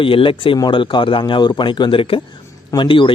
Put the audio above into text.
LXI model car தாங்க விற்பனைக்கு வந்திருக்கு. வண்டியுடைய